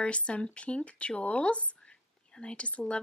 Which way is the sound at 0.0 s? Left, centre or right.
Left.